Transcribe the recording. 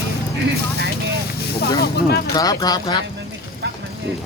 ผมยังครับครับครับ